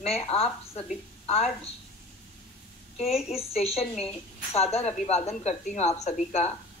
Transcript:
मैं आप सभी आज के इस सेशन में सादर अभिवादन करती हूँ आप सभी का।